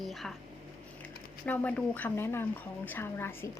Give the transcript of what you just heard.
ค่ะ เรามาดูคำแนะนำของชาวราศี